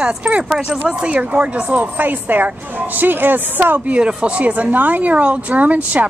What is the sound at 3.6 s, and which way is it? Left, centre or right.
Speech, right.